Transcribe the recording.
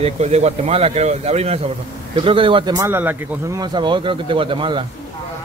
De Guatemala, creo. Abrime eso, por favor. Yo creo que de Guatemala, la que consumimos en El Salvador, creo que es de Guatemala.